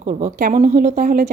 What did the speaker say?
করব। কেমন হলো তাহলে?